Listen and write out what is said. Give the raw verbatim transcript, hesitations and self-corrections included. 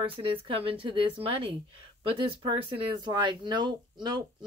Person is coming to this money, but this person is like, nope, nope.